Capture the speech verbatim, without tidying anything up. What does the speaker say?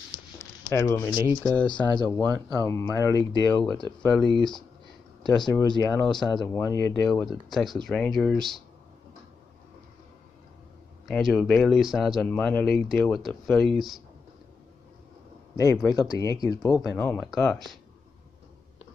Edwin Mujica signs a one um, minor league deal with the Phillies. Justin Ruggiano signs a one-year deal with the Texas Rangers. Andrew Bailey signs a minor league deal with the Phillies. They break up the Yankees bullpen. Oh my gosh.